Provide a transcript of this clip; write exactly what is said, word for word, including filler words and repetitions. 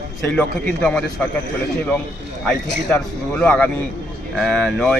সেই লক্ষ্যে কিন্তু আমাদের সরকার চলেছে এবং আজ থেকেই তার শুরু হলো। আগামী নয়।